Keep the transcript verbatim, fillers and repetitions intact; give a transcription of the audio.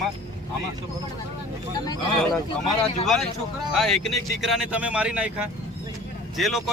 આમાં અમારા જુવાન, આ એકને એક દીકરાને તમે મારી નાખ્યા. જે લોકો.